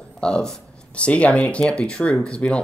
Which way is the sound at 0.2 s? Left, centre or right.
Centre.